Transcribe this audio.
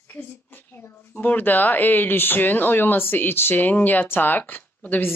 Burada Eylül'ün uyuması için yatak. Bu da bizim.